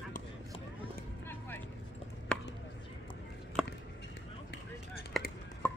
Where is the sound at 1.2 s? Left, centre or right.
Centre.